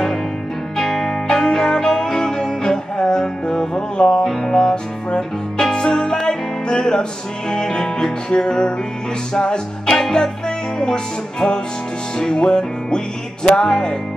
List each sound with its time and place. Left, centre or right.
0.7 s music: centre